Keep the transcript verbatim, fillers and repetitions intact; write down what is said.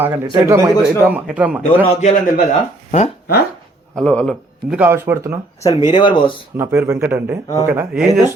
ఆగండి. ఇట్రమ్మా, ఇట్రమ్మా, ఇట్రమ్మా. Door knock చేయాలని తెలియదా? ఆ? ఆ? హలో హలో, ఎందుకు ఆవేశపడుతున్నావు? అసలు మీరెవరు బాస్? నా పేరు వెంకట్ అండి, ఓకేనా? ఏం చేస్తున్నావు?